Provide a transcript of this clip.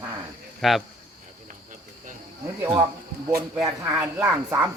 ครับ มันจะออกบน85ล่าง3